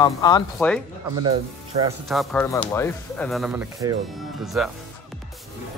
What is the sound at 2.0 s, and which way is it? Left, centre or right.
Speech, centre.